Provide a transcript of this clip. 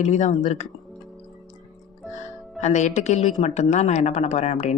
கேள்வி தான் வந்திருக்கு. அந்த 8 கேள்விக்கு மட்டும்தான் நான் என்ன பண்ண போகிறேன்.